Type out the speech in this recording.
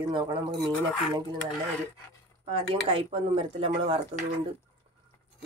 നോക്കണം. നമുക്ക് മീനൊക്കെ ഇല്ലെങ്കിൽ നല്ലൊരു ആദ്യം കയ്പൊന്നും വരത്തില്ല നമ്മൾ വറുത്തത് കൊണ്ട്.